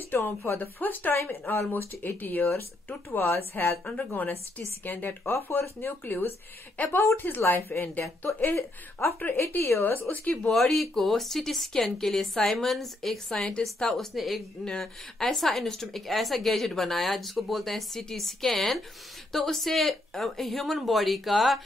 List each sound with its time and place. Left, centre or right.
0.1 s a woman's voice: left
5.2 s a woman's voice: left
10.2 s a woman's voice: left
10.5 s a woman's voice: centre
14.6 s a woman's voice: centre